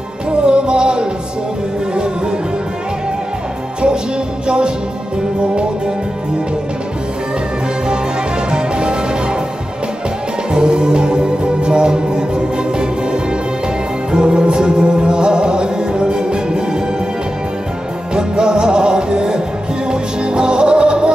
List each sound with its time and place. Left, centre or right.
0.5 s music: right
4.5 s music: right
8.5 s music: right
10.5 s music: right
14.1 s music: right
18.1 s music: right